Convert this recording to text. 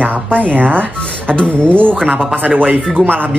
Siapa ya? Aduh, kenapa pas ada wifi gue malah